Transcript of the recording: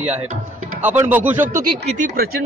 आहे. आपण बघू शकतो की किती प्रचंड.